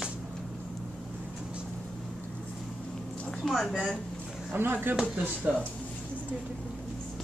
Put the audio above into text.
Oh, come on, Ben. I'm not good with this stuff.